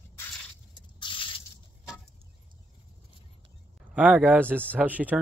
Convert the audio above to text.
Alright guys, this is how she turned.